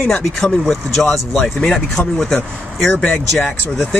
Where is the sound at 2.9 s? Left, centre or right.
Left.